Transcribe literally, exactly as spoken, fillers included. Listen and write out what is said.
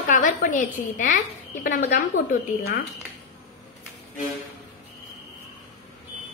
Cover பண்ணி வச்சுக்கிட்டேன். இப்போ நம்ம கம் போட்டு ஒட்டிடலாம்.